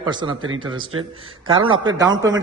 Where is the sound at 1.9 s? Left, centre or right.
Centre.